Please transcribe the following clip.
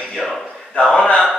Vidjelo da ona